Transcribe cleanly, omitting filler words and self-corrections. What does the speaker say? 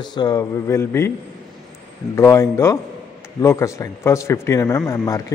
We will be drawing the locus line. First 15 mm I am marking.